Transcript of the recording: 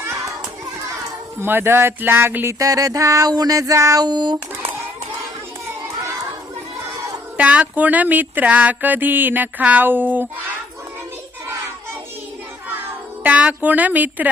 मदत लागली तर धावून जाऊ. टाकून मित्रा कधी न खाऊ. टाकून मित्रा.